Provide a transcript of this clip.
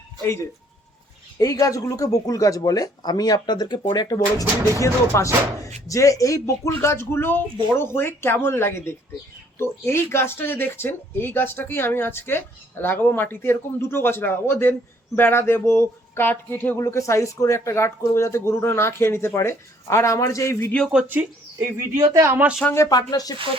এই যে এই গাছগুলোকে বকুল গাছ বলে। আমি আপনাদেরকে পরে একটা বড় ছবি দেখিয়ে দেবো পাশে, যে এই বকুল গাছগুলো বড় হয়ে কেমন লাগে দেখতে। তো এই গাছটা যে দেখছেন, এই গাছটাকেই আমি আজকে লাগাবো মাটিতে। এরকম দুটো গাছ লাগাবো, দেন বেড়া দেবো, কাঠ কেটে এগুলোকে সাইজ করে একটা গার্ড করবো যাতে গরুটা না খেয়ে নিতে পারে। আর আমার যে এই ভিডিও করছি, এই ভিডিওতে আমার সঙ্গে পার্টনারশিপ।